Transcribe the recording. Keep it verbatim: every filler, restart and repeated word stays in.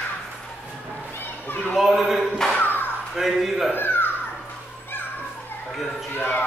Upil waunigi kaitiga. Kalian chia.